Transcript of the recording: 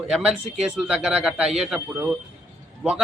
MLC కేసుల దగ్గర గట్టా అయ్యేటప్పుడు.